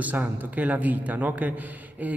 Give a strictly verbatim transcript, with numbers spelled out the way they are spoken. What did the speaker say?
Santo, che è la vita, no? Che è